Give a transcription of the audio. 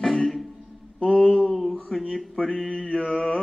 Ох, неприятно.